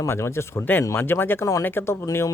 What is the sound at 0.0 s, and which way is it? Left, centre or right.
Speech, left.